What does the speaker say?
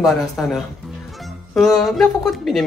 Plimbarea asta mea. Mi-a făcut bine.